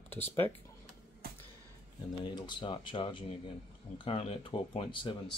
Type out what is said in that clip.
To spec, and then it'll start charging again. I'm currently at 12.7